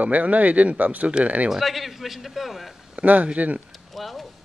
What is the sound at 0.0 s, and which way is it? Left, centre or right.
Speech, right.